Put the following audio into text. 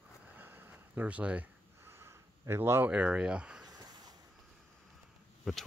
There's a low area between.